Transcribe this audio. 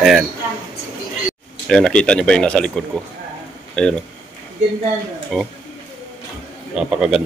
Ayan. Ayan, nakita niyo ba yung nasa likod ko? Ayan, oh. Ganda, no? Oh. Napakaganda.